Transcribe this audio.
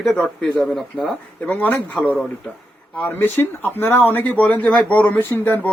Rod পেয়ে যাবেন আপনারা, এবং অনেক ভালো রড এটা। আর মেশিন আপনারা অনেকেই বলেন যে ভাই বড় মেশিন দেন, বড়।